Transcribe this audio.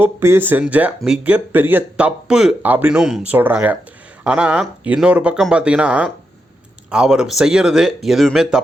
OPS செஞ்ச மிகப்பெரிய தப்பு அப்படின்னும் சொல்கிறாங்க. ஆனால் இன்னொரு பக்கம் பார்த்தீங்கன்னா அவர் செய்கிறது எதுவுமே தப்பு.